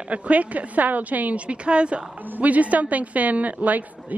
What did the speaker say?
A quick saddle change because we just don't think Finn likes,